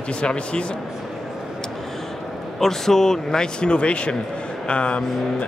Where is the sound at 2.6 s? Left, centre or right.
Centre.